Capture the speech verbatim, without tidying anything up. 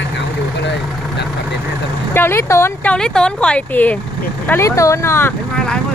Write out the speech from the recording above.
เหงาอยู่ก็เลยจัดประเด็นให้สนุก เจ้าลี่โตนเจ้าลี่โตนข่อยตีเจ้าลี่โตนเนาะ เห็นมาหลายมือ.